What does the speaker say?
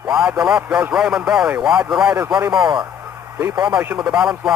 Wide to the left goes Raymond Berry. Wide to the right is Lenny Moore. T formation with the balance line.